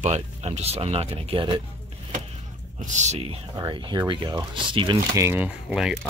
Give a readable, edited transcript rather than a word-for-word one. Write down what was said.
But I'm not going to get it. Let's see. All right, here we go. Stephen King,